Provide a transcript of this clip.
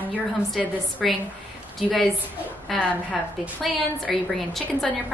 Your homestead this spring, do you guys have big plans? Are you bringing chickens on your